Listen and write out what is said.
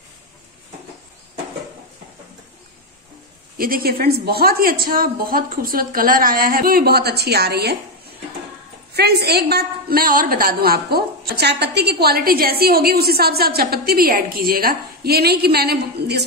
ये देखिए फ्रेंड्स, बहुत ही अच्छा, बहुत खूबसूरत कलर आया है, वो भी बहुत अच्छी आ रही है। फ्रेंड्स, एक बात मैं और बता दूं आपको, चाय पत्ती की क्वालिटी जैसी होगी उस हिसाब से आप चाय पत्ती भी ऐड कीजिएगा। ये नहीं कि मैंने इस